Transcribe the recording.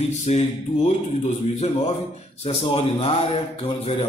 26/8/2019, sessão ordinária, Câmara de Vereadores.